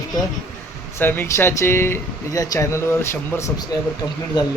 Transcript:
समीक्षाचे तिच्या चॅनलवर 100 subscriber complete झाले.